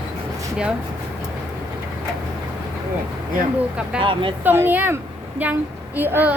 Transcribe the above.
เดี๋ยว เนี่ย ต้องดูกลับได้ ถ้าไม่ใส่ ตรงเนี้ยยังอีเออ